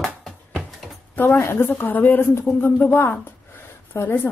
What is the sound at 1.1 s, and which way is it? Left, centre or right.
A woman's voice, left.